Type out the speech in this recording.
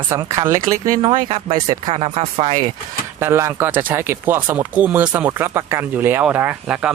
สำคัญเล็กๆน้อยๆครับใบเสร็จค่าน้ำค่าไฟ ด้านล่างก็จะใช้เก็บพวกสมุดคู่มือสมุดรับประกันอยู่แล้วนะแล้วก็